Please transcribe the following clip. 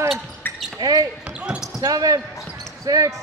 8, 7, 6.